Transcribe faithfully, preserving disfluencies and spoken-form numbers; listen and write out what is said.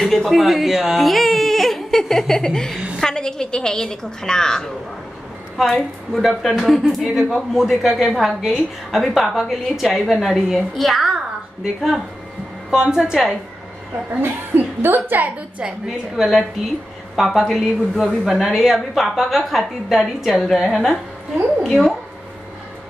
पापा आ गया। ये खाना देख लेते हैं, ये देखो खाना। Hi good afternoon. ये देखो मुंह देखा के भाग गई। अभी पापा के लिए चाय बना रही है। या देखा कौन सा चाय? पता नहीं। दूध चाय, दूध चाय, मिल्क वाला टी पापा के लिए गुड्डू अभी बना रही है। अभी पापा का खातिरदारी चल रहा है, है ना? क्यों?